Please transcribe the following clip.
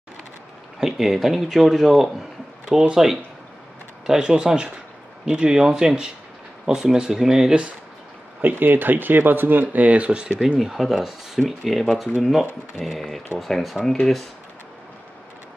はい、谷口養鯉場、東西大正3色、24センチ、オスメス不明です。はい、体型抜群、そして紅肌墨、抜群の、東西の三毛です。